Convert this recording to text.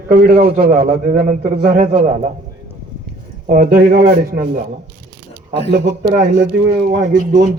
कविडगावचा झाला, त्याच्यानंतर झऱ्याचा झाला, दहीगाव ॲडिशनल झाला. आपलं फक्त राहिलं ते वांगी दोन.